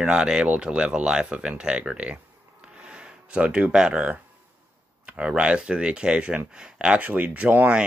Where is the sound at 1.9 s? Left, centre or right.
Centre.